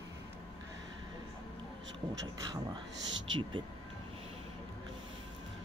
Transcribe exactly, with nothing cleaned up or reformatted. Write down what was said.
It's auto colour, stupid.